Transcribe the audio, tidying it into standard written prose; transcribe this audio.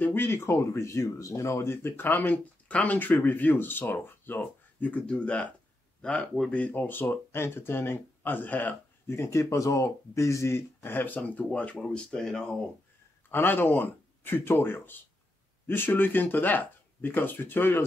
They're really called reviews, you know, the commentary reviews, sort of. So you could do that. That will be also entertaining as hell. You can keep us all busy and have something to watch while we stay at home. Another one, tutorials. You should look into that because tutorials